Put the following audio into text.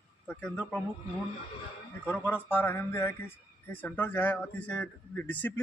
तर केंद्रप्रमुख म्हणून मी खरोखरच फार आनंदी आहे की हे सेंटर जे आहे अतिशय डिसिप्लिन.